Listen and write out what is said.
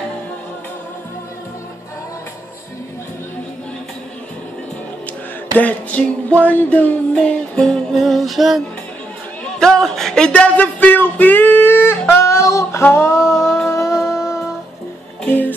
That you wonder me revolution. No, it doesn't feel real hard. Is.